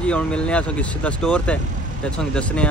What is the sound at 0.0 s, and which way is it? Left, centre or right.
Speech, centre.